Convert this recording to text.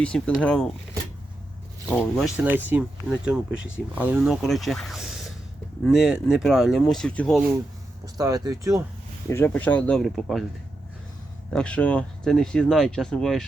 8 кг. О, бачите, навіть 7, і на цьому пише 7. Але воно, коротше, неправильно. Я мусив цю голову поставити в цю, і вже почало добре показувати. Так що це не всі знають, часом буває,